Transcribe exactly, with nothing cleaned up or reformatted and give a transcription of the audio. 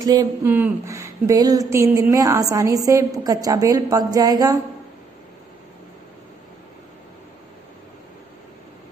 इसलिए बेल तीन दिन में आसानी से कच्चा बेल पक जाएगा।